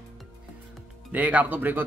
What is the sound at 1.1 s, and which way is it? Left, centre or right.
Speech, right.